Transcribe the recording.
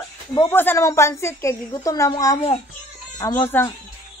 Bobo sa namang pansit kay gigutom na mong amo. Amo sang.